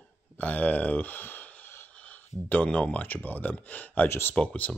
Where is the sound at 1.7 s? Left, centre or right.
Left.